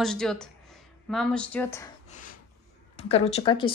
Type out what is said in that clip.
Ждет. Мама ждет. Короче, как я